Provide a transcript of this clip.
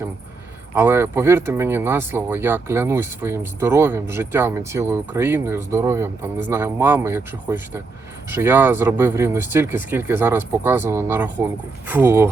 Але повірте мені на слово, я клянусь своїм здоров'ям, життям і цілою країною, здоров'ям, там, не знаю, мами, якщо хочете, що я зробив рівно стільки, скільки зараз показано на рахунку. Фу.